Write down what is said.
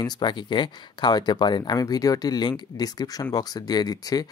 ফিন্স পাখিকে খাওয়াইতে পারেন। আমি ভিডিওটির লিঙ্ক ডিসক্রিপশন বক্সে দিয়ে দিচ্ছি।